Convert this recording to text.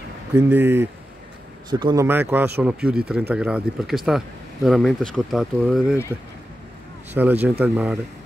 Quindi secondo me qua sono più di 30 gradi, perché sta veramente scottato, vedete? C'è la gente al mare.